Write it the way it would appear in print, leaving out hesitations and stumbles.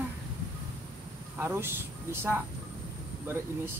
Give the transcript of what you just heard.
Harus bisa berinisiatif.